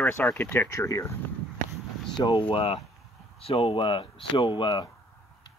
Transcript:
Architecture here. So.